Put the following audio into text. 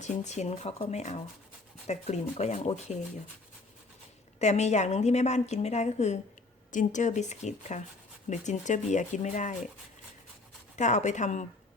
ชิ้นๆเขาก็ไม่เอา แต่กลิ่นก็ยังโอเคอยู่ แต่มีอย่างหนึ่งที่แม่บ้านกินไม่ได้ก็คือ ginger biscuit ค่ะ หรือ ginger beer กินไม่ได้ ถ้าเอาไปทำ